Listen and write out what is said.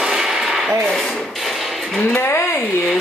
Acid. Nej!